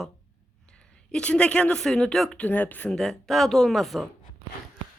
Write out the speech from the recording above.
İçinde kendi suyunu döktün hepsinde. Daha dolmaz o.